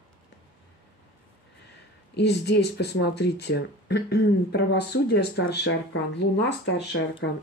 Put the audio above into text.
И здесь, посмотрите, правосудие старший аркан, Луна старший аркан.